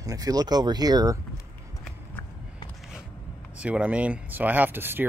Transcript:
And if you look over here, see what I mean? So I have to steer.